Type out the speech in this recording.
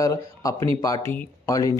अपनी party all.